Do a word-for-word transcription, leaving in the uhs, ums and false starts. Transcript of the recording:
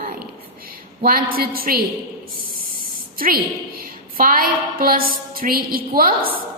One, two, three. Three. Five plus three equals?